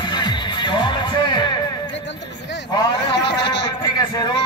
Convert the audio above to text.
बहुत अच्छे। और मिट्टी के शेरों।